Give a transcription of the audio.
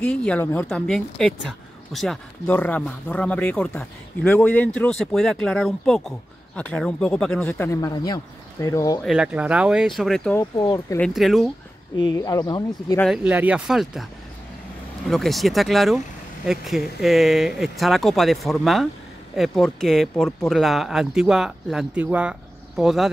Y a lo mejor también esta, o sea, dos ramas habría que cortar. Y luego ahí dentro se puede aclarar un poco para que no se están enmarañados. Pero el aclarado es sobre todo porque le entre luz y a lo mejor ni siquiera le haría falta. Lo que sí está claro es que está la copa deformada porque por la antigua poda.